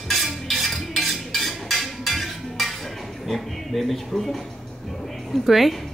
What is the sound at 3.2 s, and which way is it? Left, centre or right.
Speech, centre.